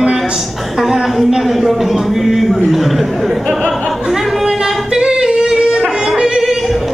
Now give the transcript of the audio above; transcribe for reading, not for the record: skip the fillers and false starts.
Much I have never broken through. And when I feel you, baby.